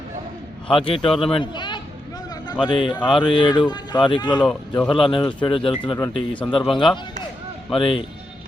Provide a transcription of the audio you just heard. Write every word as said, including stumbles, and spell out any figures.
Hockey tournament మరి ఆరు ఏడు తారీఖులలో జవహర్లాల్ నెహ్రూ స్టేడియం జరుగుతున్నటువంటి ఈ సందర్భంగా మరి.